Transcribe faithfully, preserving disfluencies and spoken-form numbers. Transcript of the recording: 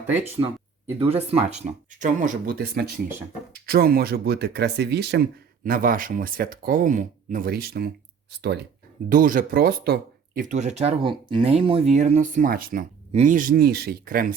Ароматично і дуже смачно. Що може бути смачніше? Що може бути красивішим на вашому святковому новорічному столі? Дуже просто і в ту же чергу неймовірно смачно. Ніжніший крем.